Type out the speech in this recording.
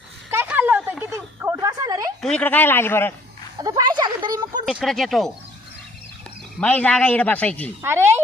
काय खाल्लं होतं? किती खोट वास आला रे. तू इकडे काय आली बरं? आता पाहिजे आलं तरी मग कुठं? इकडेच येतो, माझी जागा इकडे बसायची. अरे.